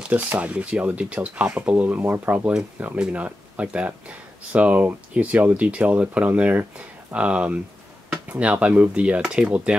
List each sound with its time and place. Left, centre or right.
0.1 s speech: centre